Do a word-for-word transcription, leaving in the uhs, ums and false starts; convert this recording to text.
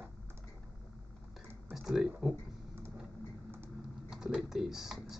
Let's delete, oh, delete these. Let's